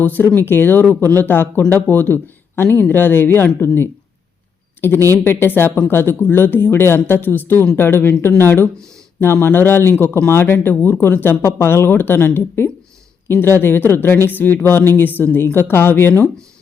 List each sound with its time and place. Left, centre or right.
0.0 s a woman's voice: left
5.1 s a woman's voice: left